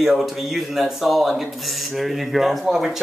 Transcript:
To be using that saw and get. There you go. That's why we.